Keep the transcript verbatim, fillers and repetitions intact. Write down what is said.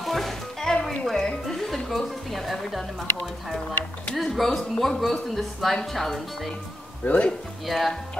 Everywhere. This is the grossest thing I've ever done in my whole entire life. This is gross, more gross than the slime challenge thing. Really? Yeah.